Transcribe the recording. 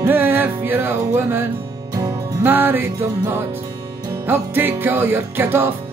Now if you're a woman, married or not, I'll take all your kit off.